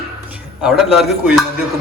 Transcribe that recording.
അവിടെ എല്ലാവർക്കും കുഴിമന്തി ഒക്കെ.